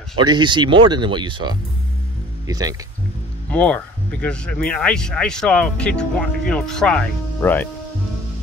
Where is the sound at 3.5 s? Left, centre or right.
Centre.